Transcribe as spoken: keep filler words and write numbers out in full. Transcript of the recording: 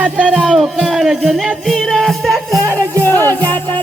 જાતરાઓ કરજો ને તીરથ કરજો. જાતરા.